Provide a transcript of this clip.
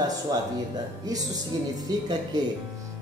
A sua vida. Isso significa que